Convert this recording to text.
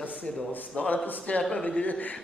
Asi dost, no ale prostě jako vidět, že